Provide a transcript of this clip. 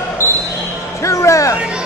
Two red.